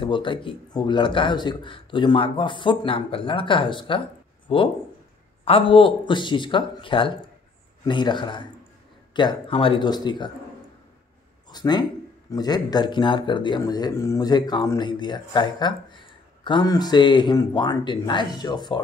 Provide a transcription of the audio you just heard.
बोलता है कि वो लड़का है उसी को, तो जो मागवा फुट नाम का लड़का है उसका, वो अब वो उस चीज़ का ख्याल नहीं रख रहा है क्या हमारी दोस्ती का। उसने मुझे दरकिनार कर दिया, मुझे काम नहीं दिया। काहे का? Come say him want a nice job for।